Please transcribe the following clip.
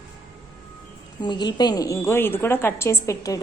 మిగిలిపోయినాయి. ఇంకో ఇది కూడా కట్ చేసి పెట్టాడు.